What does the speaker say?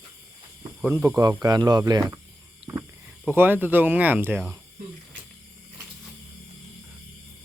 ผลประกอบการรอบแรก ปลาค่อตัวงามๆแท้